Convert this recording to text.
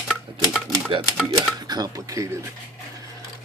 I don't need that to be complicated.